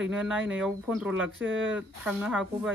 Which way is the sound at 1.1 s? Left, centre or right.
Right.